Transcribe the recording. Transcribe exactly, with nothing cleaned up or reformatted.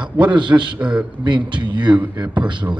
What does this uh, mean to you uh, personally?